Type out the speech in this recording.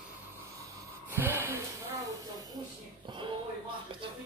Пробуєш, нравиться, вкусні, головою машеш, а ти.